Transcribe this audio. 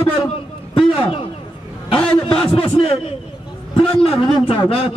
तिर आएर बास बस्ने क्रममा हुनुहुन्छ।